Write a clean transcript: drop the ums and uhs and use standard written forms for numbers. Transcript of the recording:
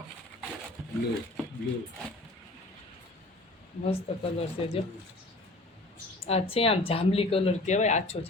Blue, blue. મસ્ત colour છે જો. આ છે આમ જાંબલી કલર કહેવાય, આછો.